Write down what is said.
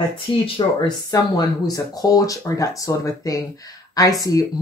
A teacher or someone who's a coach or that sort of a thing. I see.